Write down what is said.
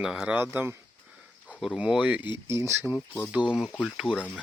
Виноградом, хурмою і іншими плодовими культурами.